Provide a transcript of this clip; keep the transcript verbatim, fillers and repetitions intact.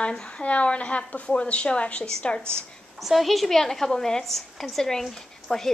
An hour and a half before the show actually starts. So he should be out in a couple minutes, considering what his